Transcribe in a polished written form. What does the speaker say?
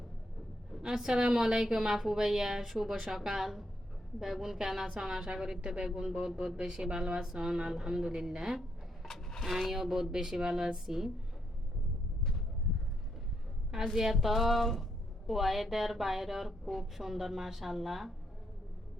আসসালামু আলাইকুম আফু ভাইয়া, শুভ সকাল। বেগ্গুন কেন আছন? আশা গরি তো বেগ্গুন বউত বউত বেশি ভালা আছন। আলহামদুলিল্লাহ, আঁইও বউত বেশি ভালা আছি। আজিয়া তো ওয়েদার বাইরর খুব সুন্দর, মাশাআল্লাহ।